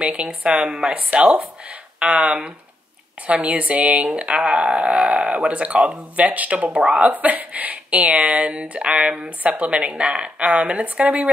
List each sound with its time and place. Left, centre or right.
0.0 s speech: right
6.7 s speech: centre
7.0 s speech: right